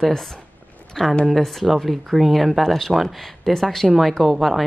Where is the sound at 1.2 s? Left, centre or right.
Centre.